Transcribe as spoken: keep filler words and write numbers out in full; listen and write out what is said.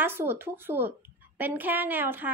สูตรทุกสูตรเป็นแค่แนวทาง